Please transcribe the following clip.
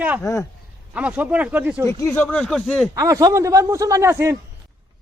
হ্যাঁ। আমার সর্বনাশ করে দিছো। কি সর্বনাশ করছি? আমার সম্বন্ধে মুসলমান আছেন।